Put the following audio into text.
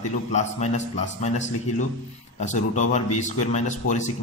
দিলোঁ, plus minus plus minus লিখিলোঁ। তাৰপিছত root over b square minus 4ac।